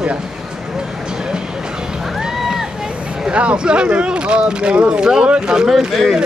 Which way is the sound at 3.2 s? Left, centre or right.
Right.